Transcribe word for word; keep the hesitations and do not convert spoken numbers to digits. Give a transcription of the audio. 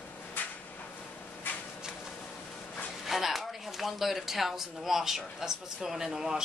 And I already have one load of towels in the washer. That's what's going in the washer.